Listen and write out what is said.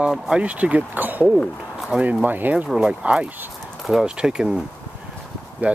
I used to get cold. I mean, my hands were like ice because I was taking that.